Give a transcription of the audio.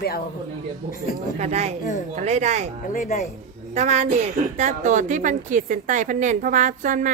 ไปเอา ก็ได้ เออ ก็เลยได้ ก็เลยได้ แต่ว่านี่แต่ตัวที่เพิ่นขีดเส้นใต้เพิ่นเน้นเพราะว่าส่วนมาก